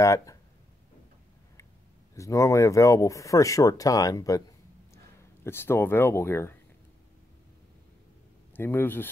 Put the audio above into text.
That is normally available for a short time, but it's still available here. He moves his